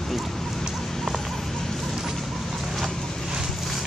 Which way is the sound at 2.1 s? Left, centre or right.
Centre.